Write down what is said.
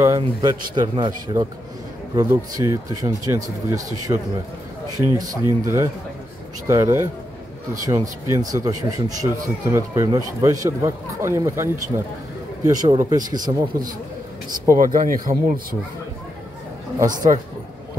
B14, rok produkcji 1927. Silnik cylindry 4, 1583 cm pojemności, 22 konie mechaniczne. Pierwszy europejski samochód z wspomaganiem hamulców, a strach.